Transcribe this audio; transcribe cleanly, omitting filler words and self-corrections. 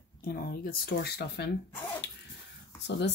You know, you could store stuff in. So this